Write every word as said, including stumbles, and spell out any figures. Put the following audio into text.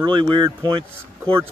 Really weird points, quartz.